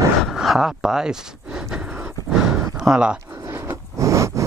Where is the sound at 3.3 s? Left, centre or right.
Right.